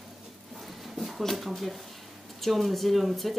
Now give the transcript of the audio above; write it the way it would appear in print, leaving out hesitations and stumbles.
Такой же комплект в темно-зеленый цвет.